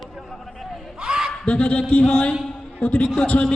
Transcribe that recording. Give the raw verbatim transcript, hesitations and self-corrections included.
দেখা যাক কি হয়। অতিরিক্ত ছয়।